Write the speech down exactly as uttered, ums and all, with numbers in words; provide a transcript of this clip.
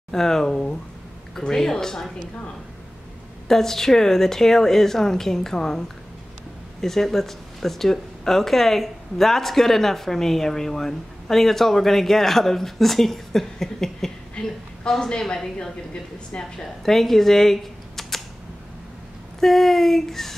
Oh, great. The tail is on King Kong. That's true. The tail is on King Kong. Is it? Let's, let's do it. Okay, that's good enough for me, everyone. I think that's all we're gonna get out of Zeke. And call his name, I think he'll get a good snapshot. Thank you, Zeke. Thanks.